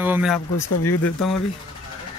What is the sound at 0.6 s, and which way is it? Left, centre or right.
Speech, left.